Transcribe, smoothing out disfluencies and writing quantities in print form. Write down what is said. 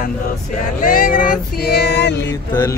Se alegra, cielito.